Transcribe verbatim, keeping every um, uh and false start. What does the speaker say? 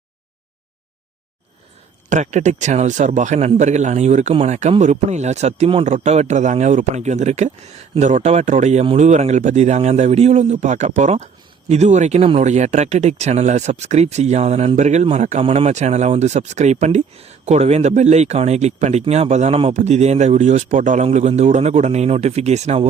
Tractor Tech channel சார்பாக நண்பர்கள் அனைவருக்கும் வணக்கம். விற்பனையில் சக்திமான் ரொட்டவேட்டர் தாங்க விற்பனைக்கு வந்திருக்கு. இந்த ரொட்டவேட்டருடைய முழு விவரங்கள் பற்றி தாங்க அந்த வீடியோவில் வந்து பார்க்க போகிறோம். இது வரைக்கும் நம்மளுடைய டிராக்டர்டெக் சேனலை சப்ஸ்கிரைப் செய்யாத நண்பர்கள் மறக்காமல் நம்ம சேனலை வந்து சப்ஸ்கிரைப் பண்ணி கூடவே இந்த பெல் ஐக்கானை கிளிக் பண்ணிக்கங்க. அப்போ தான் நம்ம புதிதே இந்த வீடியோஸ் போட்டாலும் உங்களுக்கு வந்து உடனுக்குடனே நோட்டிஃபிகேஷனாக.